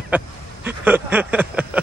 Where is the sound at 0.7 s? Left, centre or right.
Centre.